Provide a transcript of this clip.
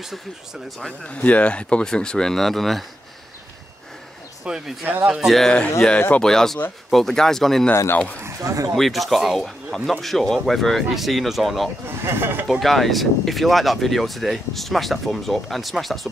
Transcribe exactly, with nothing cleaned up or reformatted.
Still thinks we're still inside there. Yeah, he probably thinks we're in there, doesn't he? Yeah, yeah, he probably has. Well, the guy's gone in there now. We've just got out. I'm not sure whether he's seen us or not. But guys, if you like that video today, smash that thumbs up and smash that sub.